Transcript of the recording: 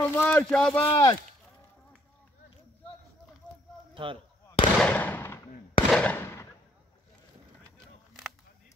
عمر، شاباش۔